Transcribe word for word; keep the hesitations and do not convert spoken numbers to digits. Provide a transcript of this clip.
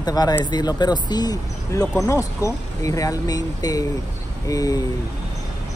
Para decirlo, pero sí lo conozco y realmente eh,